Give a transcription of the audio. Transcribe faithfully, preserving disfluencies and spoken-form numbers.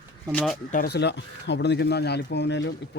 നമ്മളെ ടെറസിൽ അവിടെ നിൽക്കുന്ന ഞാലിപ്പൂവനയിലും ഇപ്പോൾ.